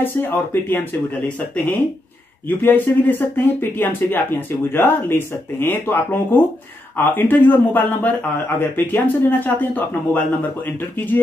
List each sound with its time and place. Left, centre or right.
0.0 s speech: left
2.4 s speech: left